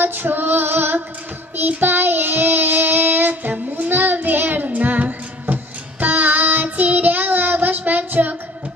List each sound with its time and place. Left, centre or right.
0.0 s female singing: right
1.7 s child singing: right